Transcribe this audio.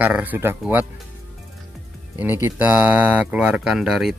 Akar sudah kuat. Ini kita keluarkan dari